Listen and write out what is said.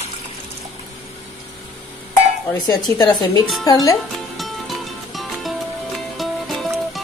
और इसे अच्छी तरह से मिक्स कर लें।